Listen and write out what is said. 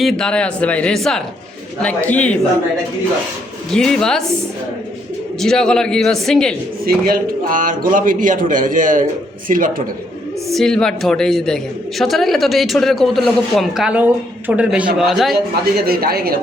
কি দাঁড়ায় আছে ভাই, রেসার না কি ভাই? এটা গিরিবাজ। গিরিবাস, জিরা গলার গিরিবাস, সিঙ্গেল। সিঙ্গেল আর গোলাপি ইয়া ঠোঁটের, ওই যে সিলভার ঠোঁটের। সিলভার ঠোঁট, এই যে দেখেন। সচরাচর তো এই ঠোঁটের কবুতর খুব কম, কালো ঠোঁটের বেশি পাওয়া যায়। মাদিকে দেই ডাকে কিনা।